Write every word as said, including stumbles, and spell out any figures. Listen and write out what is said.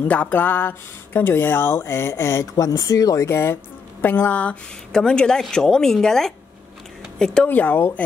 甲㗎啦，跟住又有誒誒、運輸類嘅兵啦。咁跟住咧左面嘅咧，亦都有誒。